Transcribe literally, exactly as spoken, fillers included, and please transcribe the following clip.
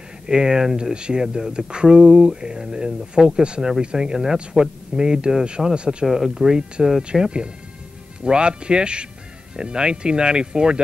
And she had the, the crew and, and the focus and everything, and that's what made uh, Shauna such a, a great uh, champion. Rob Kish in nineteen ninety-four.